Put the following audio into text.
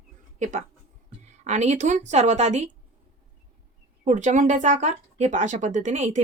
हे पहा, आणि इथून सर्वात आधी पुढच्या मुंड्याचा आकार हे पहा अशा पद्धतीने इथे.